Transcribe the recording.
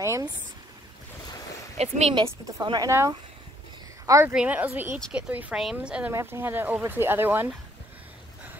Frames. It's me, Miss, with the phone right now. Our agreement was we each get 3 frames, and then we have to hand it over to the other one.